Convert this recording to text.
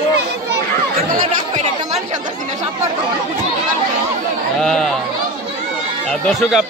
হ্যাঁ, দর্শক।